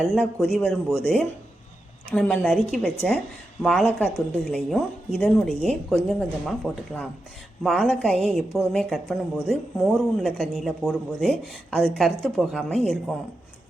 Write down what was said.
நல்லா கொதி வரும்போது நம்ம நறுக்கி வச்ச வாழைக்காய் துண்டுகளையும் இதனுடைய கொஞ்சம் கொஞ்சமாக போட்டுக்கலாம். வாழைக்காயை எப்போதுமே கட் பண்ணும்போது மோர் உள்ள தண்ணியில் போடும்போது அது கருத்து போகாமல் இருக்கும்.